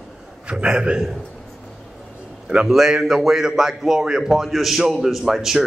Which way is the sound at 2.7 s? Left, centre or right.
Centre.